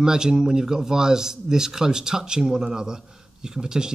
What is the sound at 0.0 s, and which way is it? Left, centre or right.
Speech, centre.